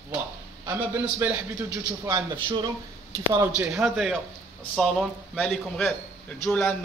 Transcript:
Voilà. اما بالنسبة إلى حبيتو تجوا تشوفوا عندنا في showroom كيف راه جاي هذايا الصالون، ما عليكم غير تجوا لعندنا.